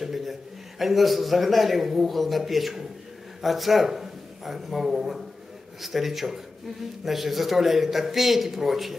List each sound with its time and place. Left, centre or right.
0.0 s a man's voice: centre